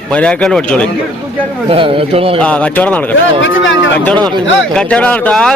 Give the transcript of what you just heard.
മര്യാദക്കാണ്ട് പഠിച്ചോളി. ആ, കച്ചവടം നടക്കട്ടെ, കച്ചവടം നടക്കട്ടെ, കച്ചവടം നടക്കട്ടെ.